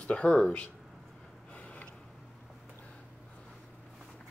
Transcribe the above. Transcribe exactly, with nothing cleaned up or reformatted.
To hers.